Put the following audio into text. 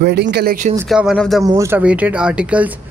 Wedding collections का one of the most awaited articles.